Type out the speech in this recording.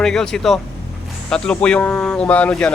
Girls, ito. Tatlo po yung umaano dyan.